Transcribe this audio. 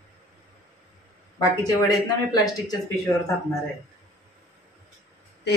बाकीचे वडे आहेत ना, मी प्लास्टिकच्याच पिशवीवर थापणार आहे. ते.